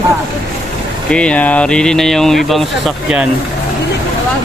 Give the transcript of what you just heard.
Okay, ready na yung ibang sasakyan.